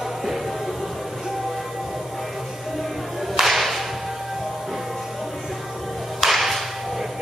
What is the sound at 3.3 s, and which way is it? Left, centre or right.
Whip, centre.